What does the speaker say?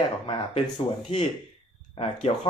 กออกมาเป็นส่วนที่ เกี่ยวข้อง